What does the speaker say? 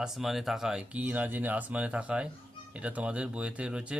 আসমানে তাকায়, কি না জেনে আসমানে তাকায়, এটা তোমাদের বইতে রয়েছে।